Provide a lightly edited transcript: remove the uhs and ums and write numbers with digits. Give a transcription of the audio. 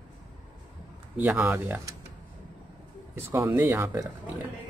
यहाँ आ गया, इसको हमने यहाँ पे रख दिया।